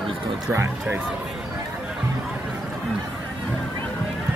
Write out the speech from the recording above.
I'm just going to try it and taste it.